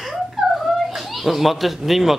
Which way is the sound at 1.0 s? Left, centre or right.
Centre.